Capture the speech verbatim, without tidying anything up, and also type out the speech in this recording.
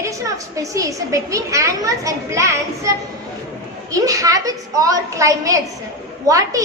Variation of species between animals and plants in habits or climates. What